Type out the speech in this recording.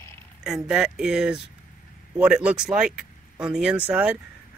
And that is what it looks like on the inside.